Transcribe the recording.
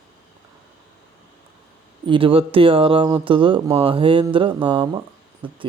26-ാമത്തത് മഹേന്ദ്ര നാമ നിത്യം.